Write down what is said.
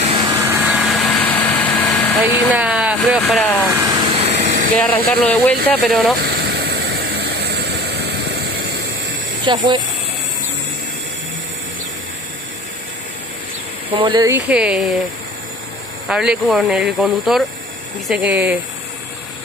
Hay unas pruebas para querer arrancarlo de vuelta, pero no. Ya fue. Como le dije, hablé con el conductor, dice que